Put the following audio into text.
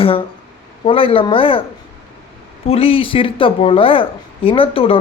போல் இல்லாமல் புலி, சிறுத்தை போல் இனத்துடன்.